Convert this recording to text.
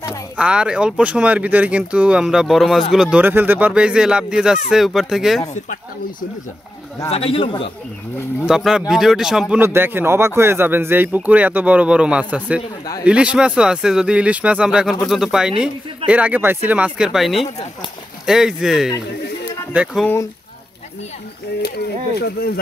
আর অল্প সময়ের ভিতরে কিন্তু আমরা বড় মাছগুলো ধরে ফেলতে পারবো। এই যে লাফ দিয়ে যাচ্ছে উপর থেকে। তো আপনারা ভিডিওটি সম্পূর্ণ দেখেন, অবাক হয়ে যাবেন যে এই পুকুরে এত বড় বড় মাছ আছে। ইলিশ মাছও আছে, যদি ইলিশ মাছ আমরা এখন পর্যন্ত পাইনি, এর আগে পাইছিলাম, আজকের পাইনি। এই যে দেখুন।